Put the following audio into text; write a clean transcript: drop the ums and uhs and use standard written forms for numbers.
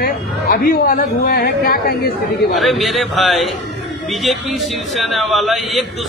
अभी वो अलग हुए हैं, क्या कहेंगे स्थिति के बारे में? अरे मेरे भाई, बीजेपी शिवसेना वाला एक दूसरे।